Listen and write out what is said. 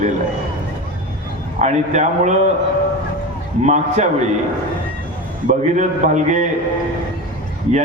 आहे आणि त्यामुळं मागच्या वेळी भगीरथ भालगे.